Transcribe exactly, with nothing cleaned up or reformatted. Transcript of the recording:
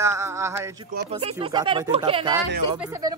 A, a rainha de copas, Vocês que o gato vai tentar ficar, né? Né? Vocês perceberam.